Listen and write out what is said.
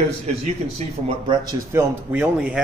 As you can see from what Brett just filmed, we only